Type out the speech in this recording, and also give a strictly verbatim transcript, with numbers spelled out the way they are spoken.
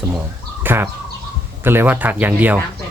สมอง ครับ ก็เลยว่าถักอย่างเดียว